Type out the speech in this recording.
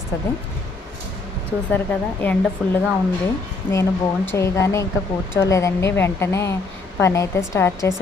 వస్తుంది. చూసారు కదా, ఎండ ఫుల్గా ఉంది. నేను భోజనం చేయగానే ఇంకా కూర్చోలేదండి, వెంటనే పని అయితే స్టార్ట్ చేసి.